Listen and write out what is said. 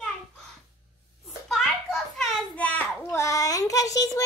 Sparkles has that one because she's